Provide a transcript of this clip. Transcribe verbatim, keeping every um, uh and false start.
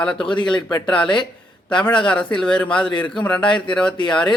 பல தொகுதிகளில் பெற்றாலே தமிழக அரசியல் வேறு மாதிரி இருக்கும். ரெண்டாயிரத்தி இருபத்தி ஆறில்.